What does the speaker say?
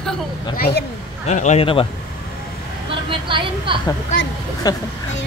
Lion. Hah, lion apa? Mermaid lion, Pak. Bukan.